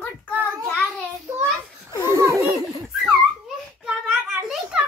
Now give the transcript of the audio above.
Go get it.